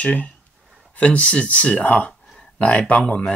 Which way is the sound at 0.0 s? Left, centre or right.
Left.